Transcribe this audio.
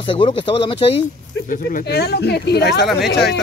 ¿Seguro que estaba la mecha ahí? Era lo que tiraste. Ahí está la mecha, ahí está.